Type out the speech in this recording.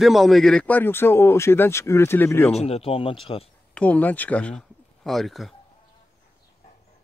Mi almaya gerek var yoksa o şeyden üretilebiliyor mu? İçinde tohumdan çıkar. Tohumdan çıkar. Hı. Harika.